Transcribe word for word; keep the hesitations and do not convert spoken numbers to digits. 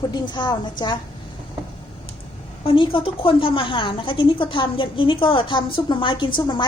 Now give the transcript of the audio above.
พุดดิ้งข้าวนะจ๊ะ วันนี้ก็ทุกคนทำอาหารนะคะเจนนี่ก็ทำเจนนี่ก็ทำซุปหน่อไม้กินซุปหน่อไม้